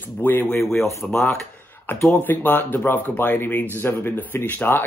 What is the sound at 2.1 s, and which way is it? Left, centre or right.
Speech, left.